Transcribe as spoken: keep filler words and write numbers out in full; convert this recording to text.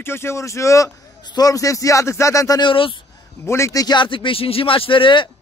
Köşe vuruşu. Storms F C'yi artık zaten tanıyoruz. Bu ligdeki artık beşinci maçları.